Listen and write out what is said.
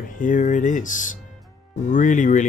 Here it is. Really, really